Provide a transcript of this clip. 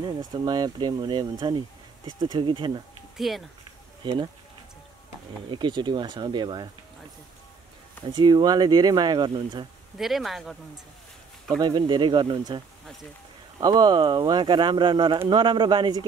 जस्तो माया प्रेम हुने हुन्छ नि, त्यस्तो थियो कि थिएन? थिएन। थिएन? ए, एकैचोटि उहाँसँग बिहे भयो। हजुर। भनेपछि उहाँले धेरै माया गर्नुहुन्छ? धेरै माया गर्नुहुन्छ। तपाईँ पनि धेरै गर्नुहुन्छ? हजुर। अब उहाँका राम्रा नराम्रो बानी चाहिँ के?